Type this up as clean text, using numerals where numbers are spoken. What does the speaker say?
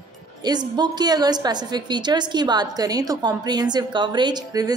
इस बुक के अगर स्पेसिफिक फीचर्स की बात करें तो कॉम्प्रिहेंसिव कवरेज,